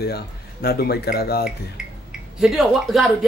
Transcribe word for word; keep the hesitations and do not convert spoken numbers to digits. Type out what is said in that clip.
Na andũ maikaraga atĩa? Hĩndĩ ĩyo gwa- Garondi.